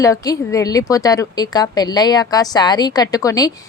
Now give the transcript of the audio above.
లోకి వెళ్ళిపోతారు. ఇక పెళ్ళయ్యాక శారీ కట్టుకొని.